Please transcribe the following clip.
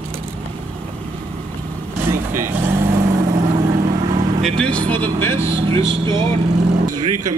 Trophy. It is for the best restored.